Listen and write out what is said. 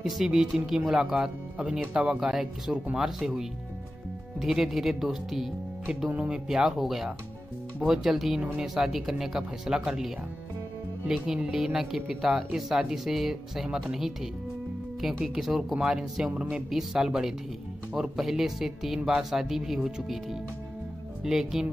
इसी बीच इनकी मुलाकात अभिनेता व गायक किशोर कुमार से हुई। धीरे धीरे दोस्ती, फिर दोनों में प्यार हो गया। बहुत जल्द ही इन्होंने शादी करने का फैसला कर लिया, लेकिन लीना के पिता इस शादी से सहमत नहीं थे, क्योंकि किशोर कुमार इनसे उम्र में 20 साल बड़े थे और पहले से 3 बार शादी भी हो चुकी थी। लेकिन।